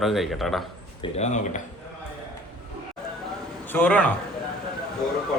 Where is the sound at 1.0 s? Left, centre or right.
Centre.